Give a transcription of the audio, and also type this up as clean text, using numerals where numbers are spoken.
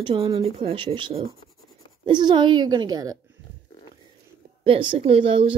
Drawn under pressure, so this is how you're gonna get it. Basically, those.